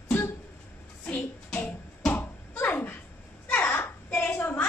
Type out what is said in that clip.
2、3、and 4となります。そしたら左足を前。